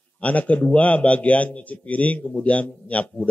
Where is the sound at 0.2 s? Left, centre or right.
Left.